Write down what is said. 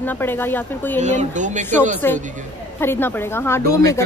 पड़ेगा या फिर कोई इंडियन शॉप से खरीदना पड़ेगा। हाँ, डो मेकर।